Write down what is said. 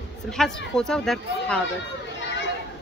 سمحات في خوتها ودارت صحابات.